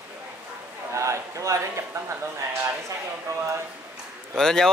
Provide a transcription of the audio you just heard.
Rồi, chú ơi, đến chụp tấm hình luôn nè, rồi đến sát vô cô ơi. Rồi lên dấu.